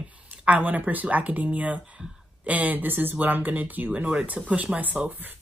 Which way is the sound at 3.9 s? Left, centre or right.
Right.